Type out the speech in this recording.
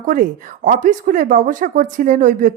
করে অফিস খুলে ব্যবসা করছিলেন ওই ব্যক্তি।